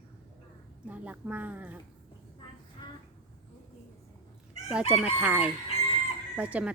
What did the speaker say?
น่ารักมาก ว่าจะมาถ่าย ว่าจะมา